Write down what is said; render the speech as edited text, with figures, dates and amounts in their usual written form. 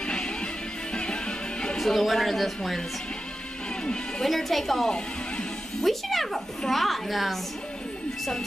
So the winner of this wins. Winner take all. We should have a prize. No. Sometime.